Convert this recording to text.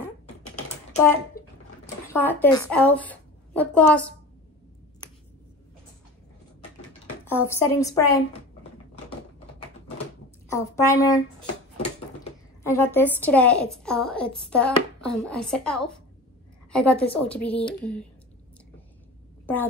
But I got this e.l.f. lip gloss, e.l.f. setting spray, e.l.f. primer. I got this today. It's the, I said e.l.f. I got this Ulta Beauty brow.